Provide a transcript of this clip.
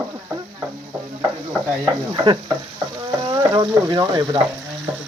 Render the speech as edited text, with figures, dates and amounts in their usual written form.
ลูกไก่อย่างเดียว เออ ทอดหมูพี่น้องเอ้ย พุ่นน่ะ